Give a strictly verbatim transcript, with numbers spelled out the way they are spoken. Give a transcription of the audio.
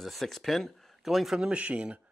A six pin going from the machine.